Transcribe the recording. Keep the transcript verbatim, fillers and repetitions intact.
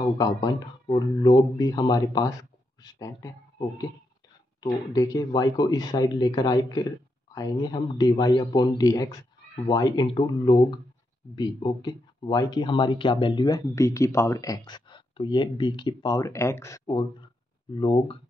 होगा वन, और log b हमारे पास कांस्टेंट है। ओके, तो देखिए y को इस साइड लेकर आए आएंगे हम, d y upon d x y into log b. Okay, y की हमारी क्या वैल्यू है, b की पावर x, तो ये b की पावर x और log।